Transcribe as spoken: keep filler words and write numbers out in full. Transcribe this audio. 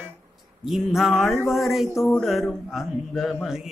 இந்நாள் வரை தொடரும் அந்த மகிமை.